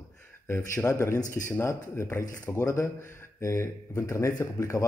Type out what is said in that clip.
Вчера Берлинский сенат, правительство города, в интернете опубликовал.